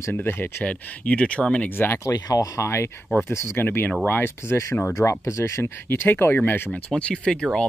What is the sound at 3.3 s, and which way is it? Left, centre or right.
Speech, left.